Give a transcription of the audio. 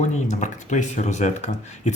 На маркетплейсі Розетка. І